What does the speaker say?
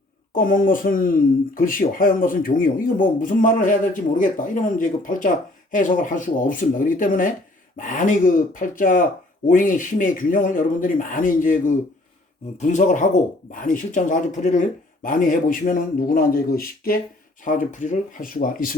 검은 것은 글씨요, 하얀 것은 종이요. 이거 뭐 무슨 말을 해야 될지 모르겠다. 이러면 이제 그 팔자 해석을 할 수가 없습니다. 그렇기 때문에 많이 그 팔자 오행의 힘의 균형을 여러분들이 많이 이제 그 분석을 하고 많이 실전 사주풀이를 많이 해보시면은 누구나 이제 그 쉽게 사주풀이를 할 수가 있습니다.